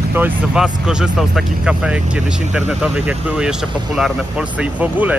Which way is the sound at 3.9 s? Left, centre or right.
Centre.